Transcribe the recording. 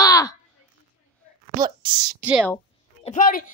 But still, it probably.